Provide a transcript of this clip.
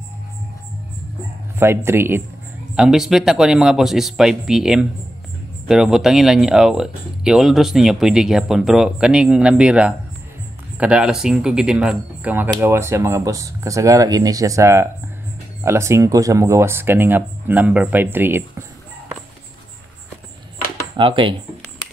538. Ang best bet nako ni mga boss is 5 PM. Pero butangin lang niyo, i-all draws ninyo pwede gihapon. Pero kaning nambira kada alas 5 gid makagawas siya mga boss. Kasagara gini siya sa alas 5 siya mogawas kani nga number 538. Okay.